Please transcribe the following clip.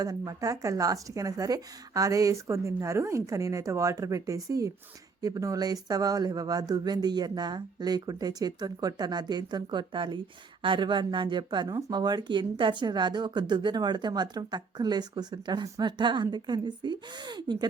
అనమాట. కానీ లాస్ట్కైనా సరే అదే వేసుకొని తిన్నారు. ఇంకా నేనైతే వాటర్ పెట్టేసి, ఇప్పుడు నువ్వు లేస్తావా లేవవా, దువ్వెన తీయన్నా లేకుంటే చేత్తో కొట్టానా, దేనితో కొట్టాలి, అరవన్నా అని చెప్పాను. మా వాడికి ఎంత అరిచిన రాదు, ఒక దువ్వెన పడితే మాత్రం టక్కున లేసి కూర్చుంటాడు అనమాట. అందుకనేసి ఇంకా.